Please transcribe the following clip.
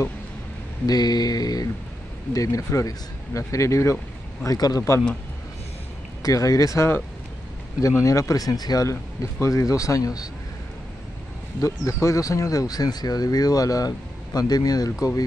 De Miraflores, la Feria del Libro Ricardo Palma, que regresa de manera presencial después de 2 años. Después de 2 años de ausencia debido a la pandemia del COVID.